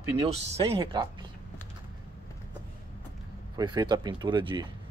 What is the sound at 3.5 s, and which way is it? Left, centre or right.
Speech, centre.